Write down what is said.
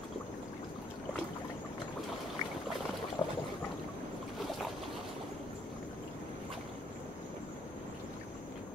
(no speech)